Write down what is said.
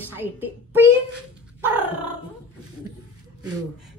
Saiki pinter. Lho.